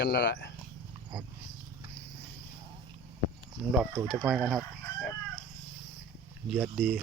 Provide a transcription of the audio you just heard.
กันแล้วล่ะ ครับ มึงรอบตัวจักหน่อยกันครับ เหยียดดี